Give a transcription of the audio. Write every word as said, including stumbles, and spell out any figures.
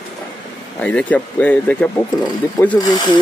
Aí daqui a, é, daqui a pouco não. Depois eu venho com